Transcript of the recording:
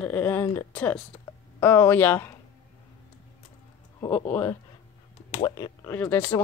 And test. Oh yeah. What? This.